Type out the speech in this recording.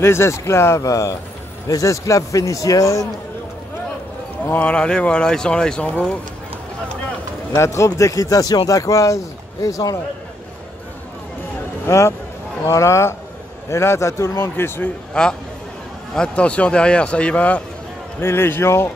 Les esclaves phéniciennes. Voilà, les voilà, ils sont là, ils sont beaux. La troupe d'équitation dacquoise, ils sont là. Hop, voilà. Et là, t'as tout le monde qui suit. Ah, attention derrière, ça y va. Les légions.